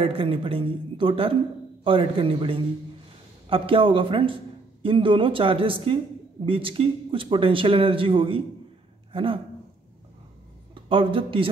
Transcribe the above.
Add करनी पड़ेंगी, दो टर्म और ऐड करनी पड़ेंगी। अब क्या होगा फ्रेंड्स, इन दोनों चार्जेस के बीच की कुछ पोटेंशियल एनर्जी होगी, है ना। और जब तीसरा